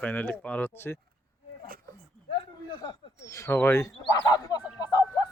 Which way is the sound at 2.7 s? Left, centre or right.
Left.